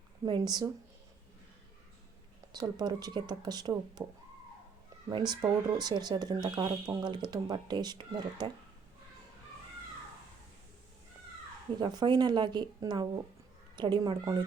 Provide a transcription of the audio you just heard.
ಮೆಣಸು, ಸ್ವಲ್ಪ ರುಚಿಗೆ ತಕ್ಕಷ್ಟು ಉಪ್ಪು. ಮೆಣಸು ಪೌಡ್ರು ಸೇರಿಸೋದ್ರಿಂದ ಖಾರ ಪೊಂಗಲ್ಗೆ ತುಂಬ ಟೇಸ್ಟ್ ಬರುತ್ತೆ. ಈಗ ಫೈನಲಾಗಿ ನಾವು ರೆಡಿ ಮಾಡ್ಕೊಂಡಿದ್ದು.